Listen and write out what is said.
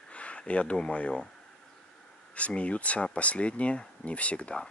Я думаю, смеются последние не всегда.